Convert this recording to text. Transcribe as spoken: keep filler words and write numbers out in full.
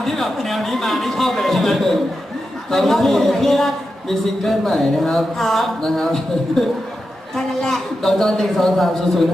ที่แบบแนวนี้มานี่ชอบเลยใช่ไหม ครับก็มี มีซิงเกิลใหม่นะครับ ครับ นะครับ แค่นั้นแหละ ดอกจันหนึ่งสองสามศูนย์ศูนย์